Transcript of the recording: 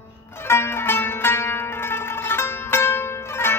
(no speech)